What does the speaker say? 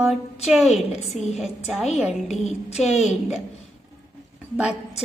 Child, CHILD, child. बच्चा।